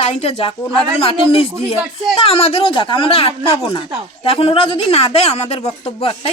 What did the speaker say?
লাইনটা যাক ওনাদের মাটির নিচ দিয়ে, তা আমাদেরও যাক, আমরা আটকাবো না। তা এখন ওরা যদি না দেয়, আমাদের বক্তব্য একটাই।